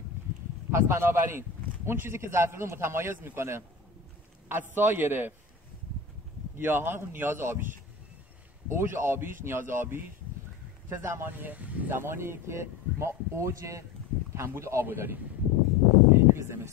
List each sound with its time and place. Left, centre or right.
0.7 s a man's voice: right
6.6 s a man's voice: right
8.6 s a man's voice: right
11.2 s a man's voice: right
12.0 s speech: right
14.9 s a man's voice: right
16.1 s a sound: right